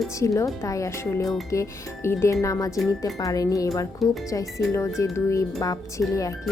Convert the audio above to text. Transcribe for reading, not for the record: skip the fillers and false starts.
ছিল, তাই আসলে ওকে ঈদের নামাজে নিতে পারেনি। এবার খুব চাইছিল যে দুই বাপ ছেলে একই।